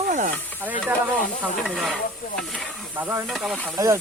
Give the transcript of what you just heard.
আরে এটা আরো ভাজা হয় না, আবার।